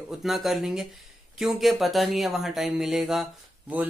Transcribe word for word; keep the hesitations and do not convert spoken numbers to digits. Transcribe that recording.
उतना कर लेंगे, क्योंकि पता नहीं है वहाँ टाइम मिलेगा वो।